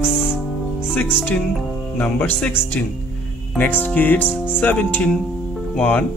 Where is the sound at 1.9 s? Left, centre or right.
Centre.